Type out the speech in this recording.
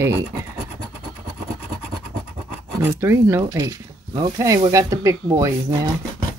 8. No 3, no 8. Okay, we got the big boys now.